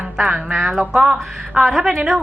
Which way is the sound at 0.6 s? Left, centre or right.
Centre.